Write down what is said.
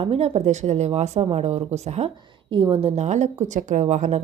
ಗ್ರಾಮೀಣ ಪ್ರದೇಶದಲ್ಲಿ ವಾಸ ಮಾಡೋರಿಗೂ ಸಹ ಈ ಒಂದು 4 ಚಕ್ರ ವಾಹನ.